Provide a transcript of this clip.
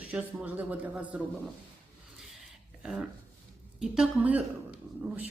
Щось можливо для вас зробимо. І так ми, ну,